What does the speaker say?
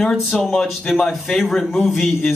Nerd so much that my favorite movie is.